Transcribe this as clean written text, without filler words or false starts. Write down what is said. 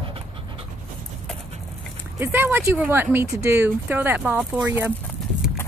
Is that what you were wanting me to do? Throw that ball for you?